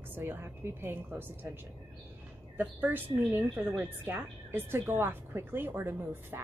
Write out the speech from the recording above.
So you'll have to be paying close attention. The first meaning for the word scat is to go off quickly or to move fast.